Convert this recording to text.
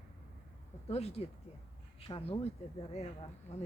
Отож, дітки, шануйте дерева, вони.